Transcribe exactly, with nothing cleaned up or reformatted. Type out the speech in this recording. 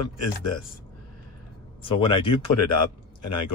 Is this. So when I do put it up and I go